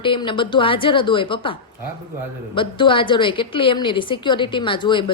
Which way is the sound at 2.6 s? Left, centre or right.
Centre.